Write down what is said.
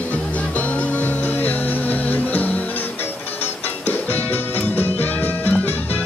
By and by.